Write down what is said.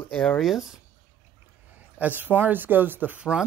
Areas. As far as goes the front,